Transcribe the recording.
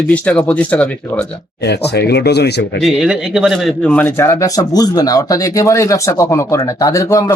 20 টাকা 25 টাকা বিক্রি করা যায়। আচ্ছা, এগুলো ডজন হিসেবে থাকে। জি, একেবারে মানে যারা ব্যবসা বুঝবে না, অর্থাৎ একেবারে ব্যবসা কখনো করে না, তাদেরকেও আমরা।